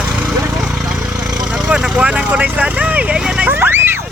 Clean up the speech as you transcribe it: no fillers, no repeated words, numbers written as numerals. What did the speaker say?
Nako, nakuhanan ko na isda. Ay, ayan na isda.